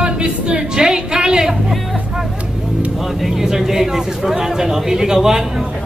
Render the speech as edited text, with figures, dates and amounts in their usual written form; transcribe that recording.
Mr. J. Khaled. Oh, thank you, Sir Jay. This is from Ansel. Oh, pili ka one.